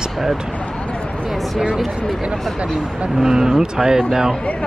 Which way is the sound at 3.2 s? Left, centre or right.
Right.